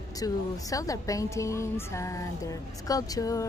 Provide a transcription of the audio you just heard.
To sell their paintings and their sculpture.